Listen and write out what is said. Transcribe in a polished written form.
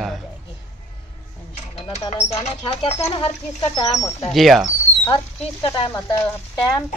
हो जाएगी इंशाअल्लाह। अल्लाह ताला ने चाहना, अच्छा कहते हैं ना, हर चीज़ का टाइम होता है। जी हाँ। हर चीज़ का टाइम होता है, टाइम।